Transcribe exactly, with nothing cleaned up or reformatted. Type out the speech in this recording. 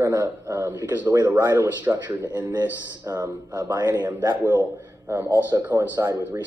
Gonna, um, because of the way the rider was structured in this um, uh, biennium, that will um, also coincide with